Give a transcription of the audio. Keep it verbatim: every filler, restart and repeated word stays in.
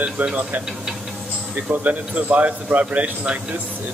It will not happen. Because when it survives a vibration like this, it